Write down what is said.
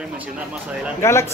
Mencionar más adelante. Galaxy.